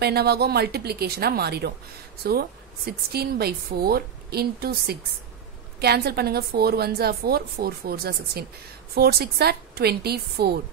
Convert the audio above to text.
என்னவாகும்? மல்டிப்ளிகேஷனாக மாறிடும். So 16 by 4 into 6 cancel பண்ணுங்க. 4 ones are 4, 4 fours are 16, 4 6 are 24.